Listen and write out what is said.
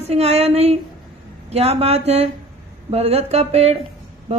सिंह आया नहीं, क्या बात है? बरगद का पेड़।